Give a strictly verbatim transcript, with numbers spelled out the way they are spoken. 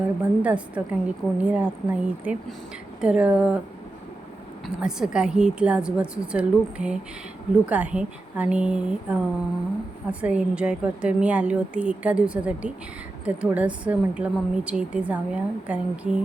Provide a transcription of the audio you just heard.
बंद असतं, कारण की कोणी राहत नाही इथे. तर असं काही इथलं आजूबाजूचं लुक आहे लुक आहे आणि असं एन्जॉय करतो आहे. मी आली होती एका दिवसासाठी, तर थोडंसं म्हटलं मम्मीच्या इथे जाऊया, कारण की.